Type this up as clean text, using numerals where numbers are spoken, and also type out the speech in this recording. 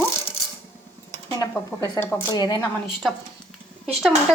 మినపప్పు, పెసరపప్పు ఏదైనా మన ఇష్టం. ఇష్టం ఉంటే.